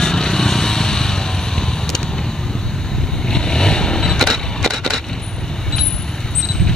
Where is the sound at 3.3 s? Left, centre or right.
Left.